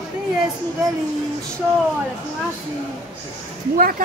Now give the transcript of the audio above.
Tem esse modelinho, show, olha, tem um assim. Muaca.